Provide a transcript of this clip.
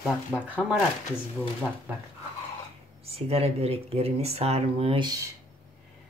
Bak bak, hamarat kız bu, bak bak. Sigara böreklerini sarmış.